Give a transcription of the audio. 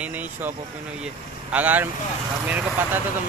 नई नई shop open हुई है। अगर मेरे को पता था तो।